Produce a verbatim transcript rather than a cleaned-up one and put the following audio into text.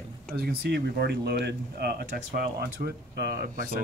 As you can see, we've already loaded uh, a text file onto it uh, by So